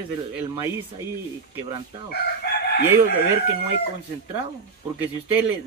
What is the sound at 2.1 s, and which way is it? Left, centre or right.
Chicken, left.